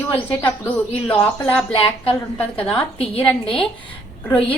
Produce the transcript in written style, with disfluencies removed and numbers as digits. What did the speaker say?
ఒలిచేటప్పుడు ఈ లోపల black colour ఉంటుంది కదా, తీయరండి. రొయ్య.